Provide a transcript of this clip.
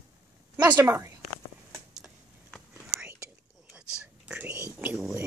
Master Mario. Alright, let's create new.